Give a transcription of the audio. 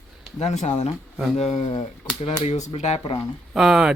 ഇതാണ് സാധനം. ഇത് കുട്ടികളെ റീയൂസബിൾ ഡയപ്പറാണ്. ആ.